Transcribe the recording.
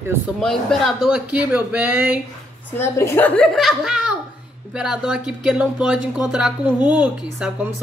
Eu sou mãe imperador aqui, meu bem. Isso não é brincadeira, não. Imperador aqui porque ele não pode encontrar com o Hulk. Sabe como são?